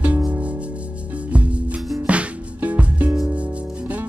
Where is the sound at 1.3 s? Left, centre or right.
Right.